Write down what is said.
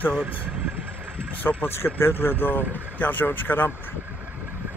Od Sopotske petlje do Knjaževačke rampe.